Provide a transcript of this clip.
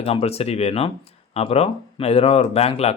Compulsory வேணும். அப்புறம் எதனா ஒரு பேங்க்கில்.